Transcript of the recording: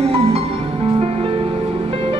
(no speech)